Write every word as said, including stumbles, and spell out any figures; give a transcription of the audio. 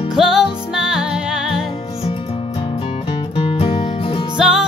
Close my eyes. 'Cause all